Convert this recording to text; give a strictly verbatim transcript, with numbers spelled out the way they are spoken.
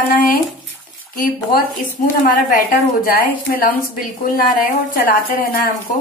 है कि बहुत स्मूथ हमारा बैटर हो जाए, इसमें लम्स बिल्कुल ना रहे और चलाते रहना है हमको।